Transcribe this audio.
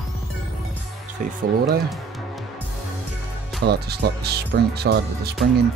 It's for your full auto. So I like to slot the spring side of the spring in.